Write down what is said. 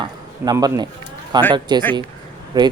నంబర్ని కాంటాక్ట్ చేసి.